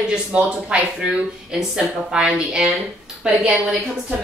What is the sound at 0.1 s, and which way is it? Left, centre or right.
A woman's voice, centre.